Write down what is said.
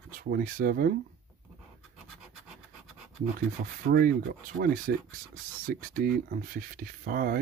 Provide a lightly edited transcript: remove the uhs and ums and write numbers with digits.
27. Looking for 3, we've got 26, 16 and 55.